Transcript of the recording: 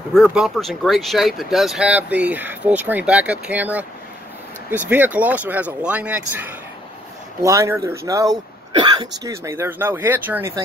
The rear bumper's in great shape. It does have the full screen backup camera. This vehicle also has a Line-X liner. There's no, excuse me, there's no hitch or anything.